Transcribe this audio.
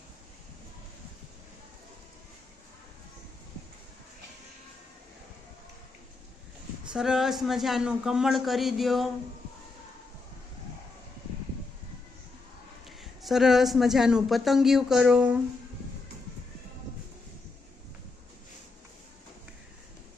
સરસ મજાનું કમળ કરી દ્યો. સરસ મજાનું પતંગિયું કરો.